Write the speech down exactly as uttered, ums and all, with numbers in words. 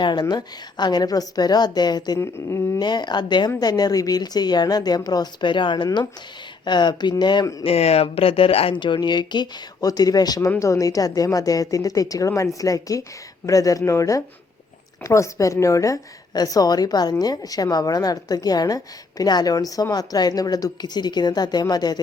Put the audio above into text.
ആണെന്ന്. അങ്ങനെ പ്രൊസ്പെരോ അദ്ദേഹത്തിനെ അദ്ദേഹം തന്നെ റിവീൽ ചെയ്യാണ് അദ്ദേഹം പ്രോസ്പെരോ ആണെന്നും. പിന്നെ ബ്രദർ ആന്റോണിയോയ്ക്ക് ഒത്തിരി വിഷമം തോന്നിയിട്ട് അദ്ദേഹം അദ്ദേഹത്തിന്റെ തെറ്റുകൾ മനസ്സിലാക്കി ബ്രദറിനോട്, പ്രോസ്പെറിനോട് സോറി പറഞ്ഞ് ക്ഷമാപണം നടത്തുകയാണ്. പിന്നെ അലോൺസോ മാത്രമായിരുന്നു ഇവിടെ ദുഃഖിച്ചിരിക്കുന്നത്. അദ്ദേഹം അദ്ദേഹത്തിന്റെ.